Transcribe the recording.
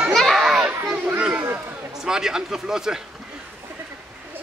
Nein! Es war die andere Flosse.